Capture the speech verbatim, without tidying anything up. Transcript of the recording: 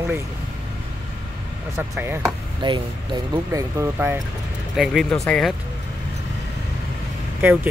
Đi nó sạch sẽ, đèn đèn đuốc, đèn Toyota, đèn riêng theo xe hết. Keo chỉ.